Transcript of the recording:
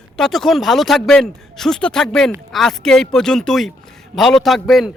ততক্ষণ ভালো থাকবেন, সুস্থ থাকবেন। আজকে এই পর্যন্তই, ভালো থাকবেন।